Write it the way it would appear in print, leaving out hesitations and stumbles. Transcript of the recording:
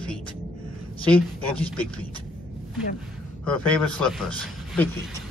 Feet. See? Angie's big feet. Yeah. Her favorite slippers. Big feet.